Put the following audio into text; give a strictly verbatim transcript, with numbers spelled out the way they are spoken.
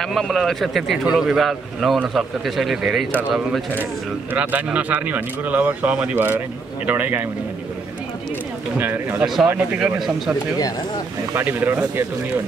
मलाई लाग्छ त्यति ठुलो विवाद नहुन सक्छ, त्यसैले धेरै चर्चामा पनि छैन। राजधानी नसार्ने भन्ने कुरो लगभग सहमति भयो अरे नि, हेटौँडै गयौँ भने भन्ने कुरो सहमति गर्ने संसदले हो, पार्टीभित्रबाट त्यहाँ टुङ्गियो।